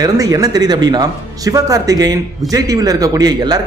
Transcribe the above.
இருந்து என்ன தெரியுது அப்படின்னா, சிவகார்த்திகேயன் விஜய் டிவில இருக்கக்கூடிய எல்லாருக்கும்.